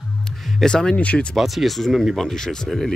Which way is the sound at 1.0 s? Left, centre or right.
Left.